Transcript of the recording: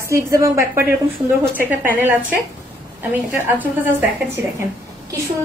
Sleeves এবং back part এরকম সুন্দর হচ্ছে একটা প্যানেল আছে। আমি এটা আঁচলটা জাস্ট দেখাচ্ছি, দেখেন কি সুন্দর।